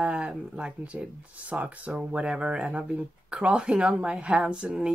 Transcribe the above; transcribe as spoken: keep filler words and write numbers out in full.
Um, like knitted socks or whatever, and I've been crawling on my hands and knees.